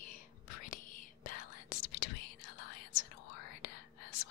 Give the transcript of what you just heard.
Pretty balanced between Alliance and Horde as well.